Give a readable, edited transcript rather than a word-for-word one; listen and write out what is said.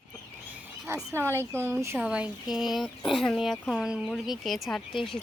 আসসালামু আলাইকুম সবাইকে। আমি এখন মুরগিকে ছাড়তে এসেছি।